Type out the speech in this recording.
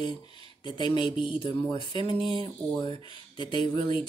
That they may be either more feminine or that they really